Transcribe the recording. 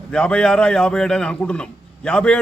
56, 57 అని అనుకుంటున్నాం. 57.